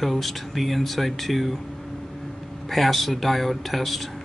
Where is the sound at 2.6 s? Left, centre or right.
Centre.